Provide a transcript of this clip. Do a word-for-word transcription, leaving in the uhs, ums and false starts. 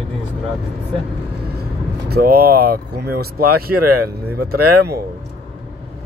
Vidim zgradice. To, kum je usplahiren, ima tremu.